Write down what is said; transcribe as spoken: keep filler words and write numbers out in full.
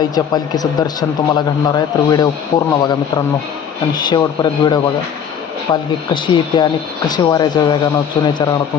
आईच्या पालखीचं दर्शन तुम्हाला घडणार आहे. तर व्हिडिओ पूर्ण बघा मित्रांनो आणि शेवटपर्यंत व्हिडिओ बघा. पालखी कशी येते आणि कशी वाऱ्याच्या वेगानं चुन्याच्या रानातून.